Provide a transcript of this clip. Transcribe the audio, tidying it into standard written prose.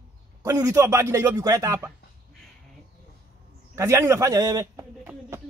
Kwani ulitoa bagi Nairobi ukaleta hapa? Kazi gani unafanya wewe?